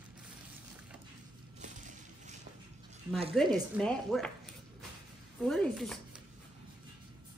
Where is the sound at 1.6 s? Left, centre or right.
Right.